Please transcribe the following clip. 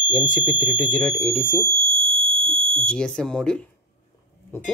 MCP3208 ADC, GSM module. Okay.